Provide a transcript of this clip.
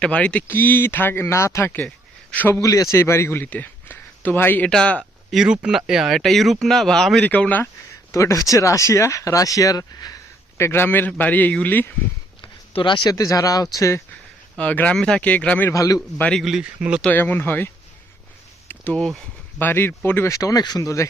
একটা বাড়িতে কি থাকে না থাকে সবগুলি আছে এই বাড়িগুলিতে। তো ভাই এটা ইউরোপ না, এটা ইউরোপ না বা আমেরিকাও না, তো এটা হচ্ছে রাশিয়া। রাশিয়ার একটা গ্রামের বাড়ি এইগুলি। তো রাশিয়াতে যারা হচ্ছে গ্রামে থাকে, গ্রামের ভালো বাড়িগুলি মূলত এমন হয়। তো বাড়ির পরিবেশটা অনেক সুন্দর। দেখ।